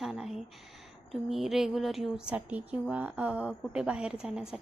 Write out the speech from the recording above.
छान आहे. तुम्ही रेग्युलर यूजसाठी किंवा कुठे बाहेर जाण्यासाठी.